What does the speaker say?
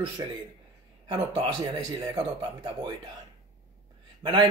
Brysseliin. Hän ottaa asian esille ja katsotaan, mitä voidaan. Mä näin.